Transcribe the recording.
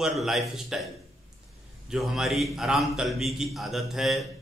Lifestyle, जो हमारी आराम तलबी की आदत है।